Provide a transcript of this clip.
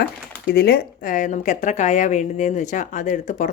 ഇതിൽ നമുക്ക് എത്ര കായ വേണ്ടുന്നതെന്ന് വെച്ചാൽ അതെടുത്ത് പുറത്ത്.